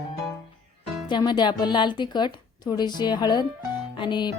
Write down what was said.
त्यामध्ये आपण लाल तिखट, थोडीशी हळद आणि